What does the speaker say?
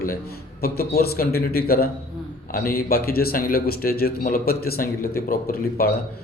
आहे. फक्त course continuity करा आणि बाकी जे सांगितल्या गोष्टी आहेत, जे तुम्हाला पथ्य सांगितलं ते प्रॉपरली पाळा.